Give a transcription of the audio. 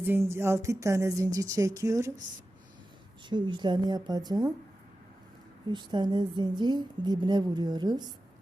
6 tane zincir çekiyoruz. Şu uçlarını yapacağım. 3 tane zincir dibine vuruyoruz.